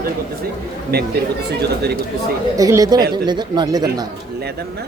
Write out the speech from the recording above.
তৈরি করতেছি, ব্যাগ তৈরি করতেছি, জুতা তৈরি করতেছি। এগুলো লেদার? লেদার না, লেদার না। লেদার না।